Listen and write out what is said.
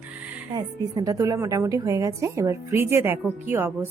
ব্যাস, বিছানাটা তোলা মোটামুটি হয়ে গেছে। এবার ফ্রিজে দেখো কি অবস্থা।